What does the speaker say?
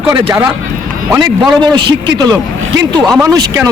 করে যারা অনেক বড় বড় শিক্ষিত লোক, কিন্তু অমানুষ কেন?